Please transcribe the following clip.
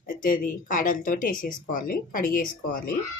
అది కాడలతోటి వేసేసుకోవాలి, కడిగేసుకోవాలి.